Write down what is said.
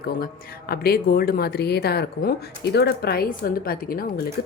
அப்படியே கோல்டு மாதிரியே தான் இருக்கும். இதோட ப்ரைஸ் வந்து பார்த்திங்கன்னா உங்களுக்கு.